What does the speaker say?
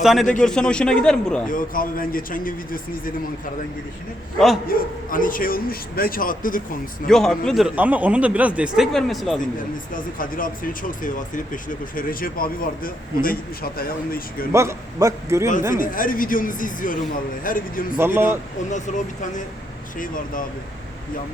Hastanede görsen hoşuna gider mi bura? Yok abi, ben geçen gün videosunu izledim Ankara'dan gelişini. Ah. Yok hani şey olmuş, belki haklıdır konusunda. Yok, haklıdır ama onun da biraz destek vermesi lazım bize. Vermesi lazım. Kadir abi seni çok seviyor. Bak senin peşinde koşuyor. Recep abi vardı. O da gitmiş Hatay'a. Onu da işi görmüyor. Bak bak, görüyorsun değil Ben seni mi? her videonuzu izliyorum vallahi. Her videonuzu görüyorum. Ondan sonra o bir tane şey vardı abi.